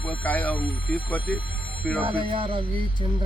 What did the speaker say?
తీసుకొచ్చి యాదయ్య, రవి, చంద్ర.